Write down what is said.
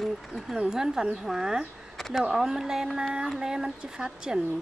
Nẳng ꞌhướn văn hóa, ꞌlẹo ók ꞌmá ꞌlé ꞌná, ꞌlé ꞌmắn ꞌchí phát triển.